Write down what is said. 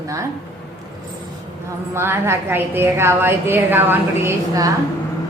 అమ్మా నాకు అయితే కావా అయితే కావా అని కూడా చేసిన.